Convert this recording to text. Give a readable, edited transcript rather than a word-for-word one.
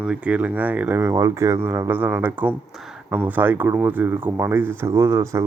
வந்து கேளுங்க. எல்லாமே வாழ்க்கையில் வந்து நல்லதாக நடக்கும். நம்ம சாய் குடும்பத்தில் இருக்கும் அனைத்து சகோதர.